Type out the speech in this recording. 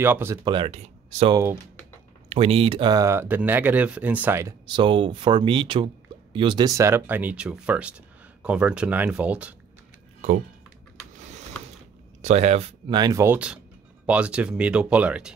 The opposite polarity. So we need the negative inside. So for me to use this setup, I need to first convert to 9 volt. Cool. So I have 9 volt positive middle polarity.